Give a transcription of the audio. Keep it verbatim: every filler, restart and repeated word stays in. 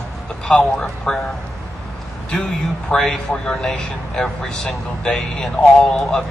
The power of prayer. Do you pray for your nation every single day in all of